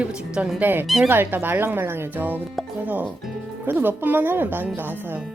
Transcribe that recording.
일부 직전인데 배가 일단 말랑말랑해져. 그래서 그래도 몇 번만 하면 많이 나서요.